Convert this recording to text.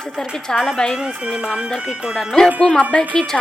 వచ్చేసరికి చాలా భయం వేసింది మా అందరికీ కూడాను. మా అబ్బాయికి.